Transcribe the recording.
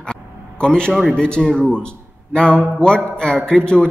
Commission rebating rules. Now, what crypto